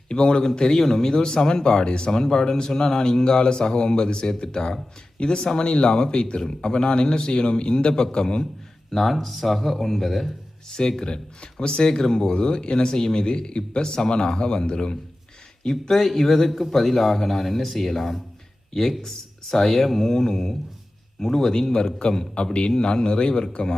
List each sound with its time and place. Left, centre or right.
0.1 s speech: left
8.9 s speech: centre
10.7 s speech: left
15.7 s speech: centre
21.7 s speech: left
22.4 s speech: left